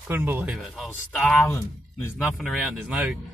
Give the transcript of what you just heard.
Couldn't believe it. I was starving. There's nothing around. There's no